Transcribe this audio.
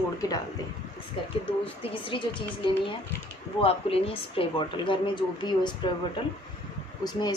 तोड़ के डाल दें। इस करके तीसरी जो चीज़ लेनी है वो आपको लेनी है स्प्रे बॉटल। घर में जो भी हो स्प्रे बॉटल, उसमें।